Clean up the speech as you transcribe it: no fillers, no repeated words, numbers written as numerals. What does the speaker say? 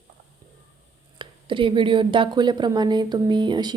तर हे व्हिडिओ दाखवल्याप्रमाणे तुम्ही अशी.